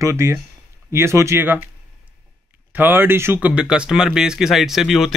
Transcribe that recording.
होती है, ये सोचिएगा। Third issue customer base की साइड से भी होते।